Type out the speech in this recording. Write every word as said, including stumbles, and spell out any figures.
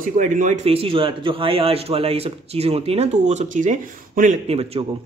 उसी को एडेनॉइड फेसीज हो जाता है, जो हाई आर्च वाला ये सब चीज़ें होती है ना, तो वो सब चीज़ें होने लगती हैं बच्चों को।